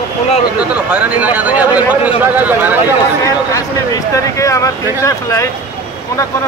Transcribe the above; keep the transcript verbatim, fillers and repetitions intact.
হয়রানি জায়গা। আজকে বিশ তারিখে আমার তিনটা ফ্লাইট, কোনো কোনো।